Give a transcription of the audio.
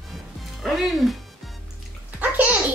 I mean, I can't.